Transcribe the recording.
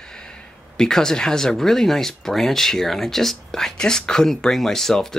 Because it has a really nice branch here, and I just couldn't bring myself